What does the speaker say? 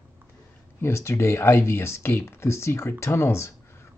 Yesterday, Ivy escaped the secret tunnels.